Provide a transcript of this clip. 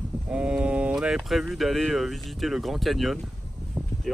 On avait prévu d'aller visiter le Grand Canyon. Et